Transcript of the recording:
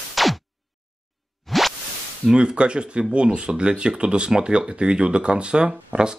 Ну и в качестве бонуса для тех, кто досмотрел это видео до конца,